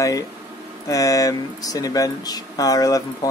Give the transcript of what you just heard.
Cinebench R11.